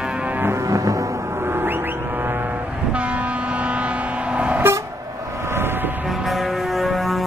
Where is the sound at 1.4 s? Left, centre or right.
Right.